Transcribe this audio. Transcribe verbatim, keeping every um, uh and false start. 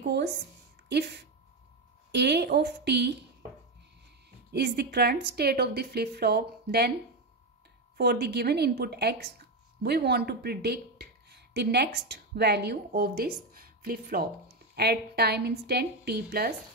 Because if A of t is the current state of the flip-flop, then for the given input x, we want to predict the next value of this flip-flop at time instant t plus.